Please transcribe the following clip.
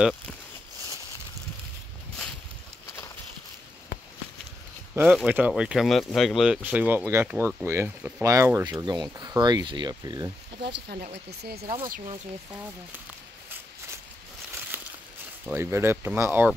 Up. But we thought we'd come up and take a look and see what we got to work with. The flowers are going crazy up here. I'd love to find out what this is. It almost reminds me of salvia. Leave it up to my